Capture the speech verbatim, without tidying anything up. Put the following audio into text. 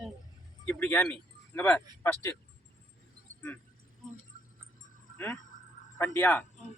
இப்படி கேமி, இங்கே பார். ஃபஸ்ட்டு ம் ம் பண்ணிட்டியா?